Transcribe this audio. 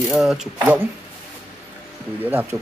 Đĩa trục rỗng, từ đĩa đạp trục.